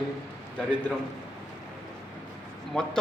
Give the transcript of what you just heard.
దరిద్రం మొత్తం.